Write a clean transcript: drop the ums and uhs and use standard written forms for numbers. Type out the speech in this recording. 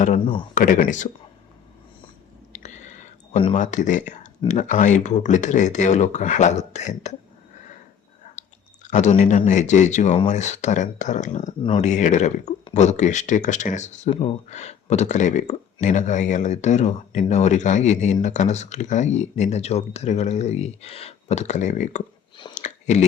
ಎಲ್ಲರನ್ನೂ ಕಡೆಗಣಿಸು. ಒಂದು ಮಾತಿದೆ, ನಾಯಿ ಬೊಗಳಿದರೆ ದೇವಲೋಕ ಹಾಳಾಗುತ್ತೆ ಅಂತ. ಅದು ನಿನ್ನನ್ನು ಹೆಜ್ಜೆ ಹೆಜ್ಜೆಗೂ ಅವಮಾನಿಸುತ್ತಾರೆ ಅಂತಾರಲ್ಲ, ನೋಡಿ ಹೇಳಿರಬೇಕು. ಬದುಕು ಎಷ್ಟೇ ಕಷ್ಟ ಎನಿಸಿದರೂ ಬದುಕಲೇಬೇಕು. ನಿನಗಾಗಿ ಅಲ್ಲದಿದ್ದರೂ ನಿನ್ನವರಿಗಾಗಿ, ನಿನ್ನ ಕನಸುಗಳಿಗಾಗಿ, ನಿನ್ನ ಜವಾಬ್ದಾರಿಗಳಿಗಾಗಿ ಬದುಕಲೇಬೇಕು. ಇಲ್ಲಿ.